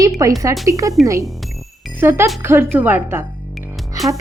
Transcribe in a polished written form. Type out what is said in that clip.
पैसा टिकत नाही. सतत खर्च वाढतात. हातात.